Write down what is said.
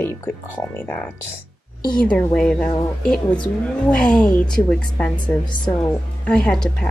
You could call me that. Either way, though, it was way too expensive, so I had to pass.